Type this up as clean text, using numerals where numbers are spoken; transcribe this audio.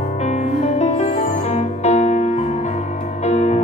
(no speech)